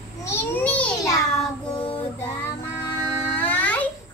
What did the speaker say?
നിന്നിലാഗോദമായി.